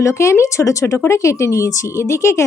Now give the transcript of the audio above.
আমি ছোট ছোট করে কেটে নিয়েছি। এদিকে।